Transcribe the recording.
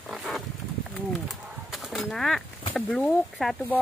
Kena tebluk satu.